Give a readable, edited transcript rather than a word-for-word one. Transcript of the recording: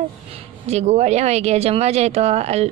જે ગોવાળિયા હોય ઘેર જમવા જાય તો.